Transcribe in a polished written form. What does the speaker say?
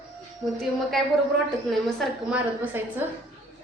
मग ते मग काय बरोबर वाटत नाही, मग सारखं मारत बसायचं.